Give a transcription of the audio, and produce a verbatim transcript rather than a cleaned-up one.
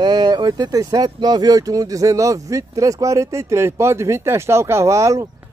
É oitenta e sete, nove oito um, dezenove, vinte e três, quarenta e três. Pode vir testar o cavalo.